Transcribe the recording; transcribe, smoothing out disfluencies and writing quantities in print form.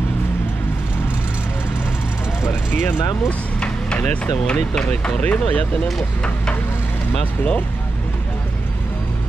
Por aquí andamos en este bonito recorrido. Ya tenemos más flor.